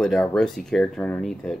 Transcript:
Rosie character underneath it.